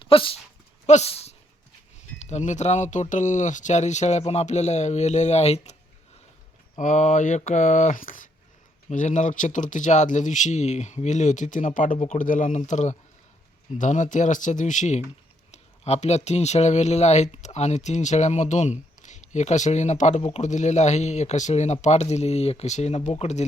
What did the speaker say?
बस बस. तर मित्रांनो, टोटल चारही शेळ्या पण आपल्याला वेलेल्या आहेत. एक म्हणजे नरक चतुर्थीच्या आदल्या दिवशी वेली होती, तिनं पाठबोकड दिला. नंतर धनतेरसच्या दिवशी आपल्या तीन शेळ्या वेलेल्या आहेत आणि तीन शेळ्यामधून एका शेळीनं पाठबोकड दिलेलं आहे, एका शेळीनं पाठ दिली, एका शेळीनं बोकड दिली.